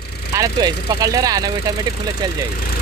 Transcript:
अरे तू ऐसे पकड़ ले रहा ना, ऑटोमेटिक खुले चल जाई।